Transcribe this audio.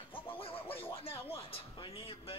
What do you want now? What? I need a bed.